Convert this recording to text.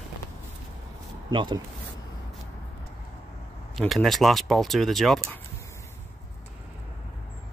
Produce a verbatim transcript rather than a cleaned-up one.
Nothing. And can this last bolt do the job?